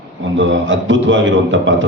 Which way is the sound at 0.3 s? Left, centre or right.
Right.